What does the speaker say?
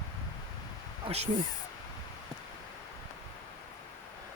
Ashmi.